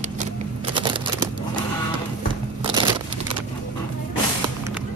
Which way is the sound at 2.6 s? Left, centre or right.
Centre.